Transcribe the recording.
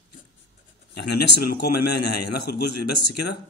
إحنا بنحسب المقاومة الما لا نهاية، هناخد جزء بس كده.